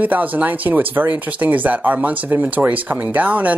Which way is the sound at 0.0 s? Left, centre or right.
Right.